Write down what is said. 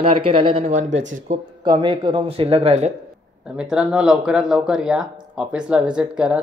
1 RK राहिलेत आणि 1 BHK, खूप कमी रूम शिल्लक राहिलेत. मित्रांनो, लवकरात लवकर या ऑफिसला व्हिजिट करा.